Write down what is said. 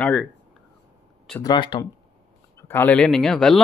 நாள் சந்திராஷ்டம். காலையிலே நீங்கள் வெல்லம்.